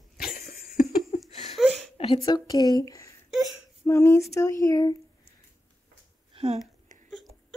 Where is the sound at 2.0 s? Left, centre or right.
Centre.